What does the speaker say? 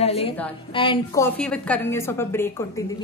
And coffee with ಕರಣ್ಗೆ ಸ್ವಲ್ಪ break ಕೊಟ್ಟಿದ್ದೀವಿ.